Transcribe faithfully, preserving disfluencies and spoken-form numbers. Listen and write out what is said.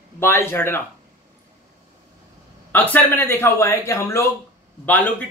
बाल झड़ना। अक्सर मैंने देखा हुआ है कि हम लोग बालों की।